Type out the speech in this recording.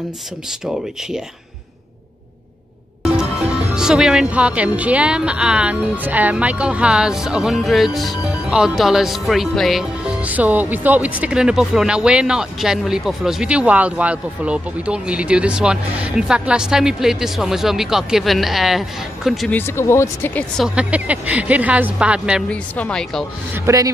And some storage here. So we are in Park MGM, and Michael has 100 odd dollars free play. So we thought we'd stick it in a buffalo. Now we're not generally buffaloes. We do Wild Wild Buffalo, but we don't really do this one. In fact, last time we played this one was when we got given Country Music Awards tickets, so it has bad memories for Michael. But anyway.